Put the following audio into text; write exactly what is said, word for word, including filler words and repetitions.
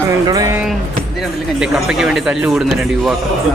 കപ്പയ്ക്ക് വേണ്ടി തല്ലുകൂടുന്ന രണ്ട് യുവാക്കൾ.